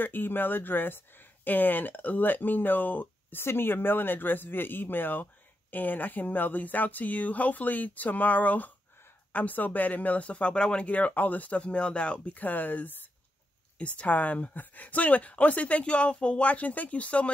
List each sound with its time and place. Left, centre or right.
0.0 s speech: left
3.3 s speech: left; by 10.9 s centre
10.9 s speech: left
12.4 s speech: left
13.7 s speech: left